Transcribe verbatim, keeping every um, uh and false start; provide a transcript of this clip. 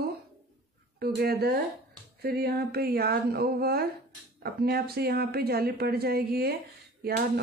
Together, फिर यहाँ पे यार्न ओवर, अपने आप से यहाँ पे जाली पड़ जाएगी ये यार्न।